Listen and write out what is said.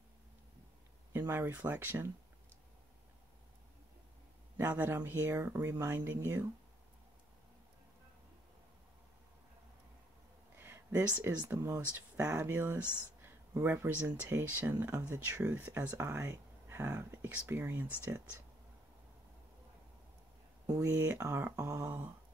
In my reflection, now that I'm here reminding you, this is the most fabulous representation of the truth as I have experienced it. We are all